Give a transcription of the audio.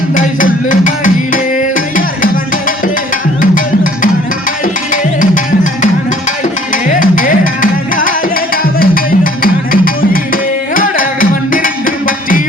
சொல்லு மயிலே. அடகவன் இருந்து பற்றி.